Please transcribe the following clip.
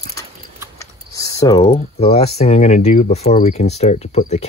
So the last thing I'm going to do before we can start to put the